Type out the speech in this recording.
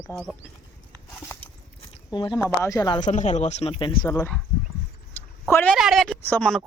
పాపం. మా బావ చాలా అలసందకాయలు వస్తున్నారు ఫ్రెండ్స్ వాళ్ళు. కొడివేలు ఆడబెట్టి. సో మన.